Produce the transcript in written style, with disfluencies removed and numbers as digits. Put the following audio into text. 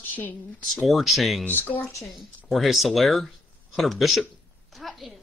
Scorching. Scorching. Jorge Soler. Hunter Bishop. That is.